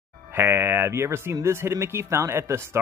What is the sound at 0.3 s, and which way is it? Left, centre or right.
Speech, right.